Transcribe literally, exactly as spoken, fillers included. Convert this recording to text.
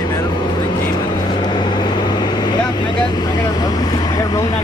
Manifold that came in. Yeah, I got, I got a, I got a really nice.